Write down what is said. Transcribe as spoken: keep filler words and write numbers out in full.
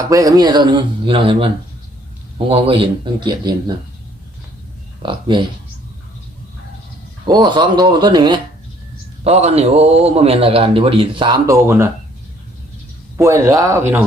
ากเป้ก็มีตัวหนึ่งพี่น้องเห็นมัน ผมก็เห็นสังเกตเห็นนะ ปากเป้ โอ้สองตัวต้นนี่ไหม ต่อกันนี่โอ้บ่แม่นอาการดีบ่ดีสามตัวพุ่นน่ะ ป่วยแล้วพี่น้อง